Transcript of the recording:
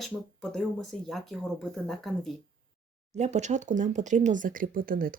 Ми подивимося, як його робити на канві. Для початку нам потрібно закріпити нитку.